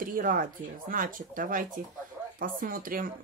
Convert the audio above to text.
3 радио. Значит, давайте посмотрим.